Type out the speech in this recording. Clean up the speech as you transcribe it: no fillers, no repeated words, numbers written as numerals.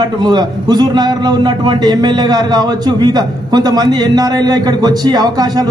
హుజూర్ నగర్లో ఉన్నటువంటి ఎమ్మెల్యే గారు కావచ్చు, వివిధ కొంతమంది ఎన్ఆర్ఐలుగా ఇక్కడికి వచ్చి అవకాశాలు.